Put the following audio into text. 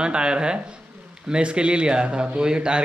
Tyre है, मैं इसके लिए ले आया था। तो ये टायर।